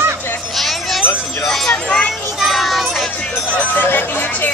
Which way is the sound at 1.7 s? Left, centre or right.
Centre.